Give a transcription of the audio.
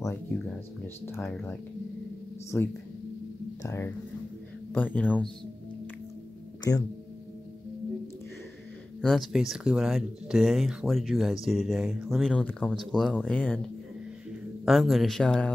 Like you guys, I'm just tired, like sleep tired. But you know, yeah. And that's basically what I did today. What did you guys do today? Let me know in the comments below, and I'm going to shout out.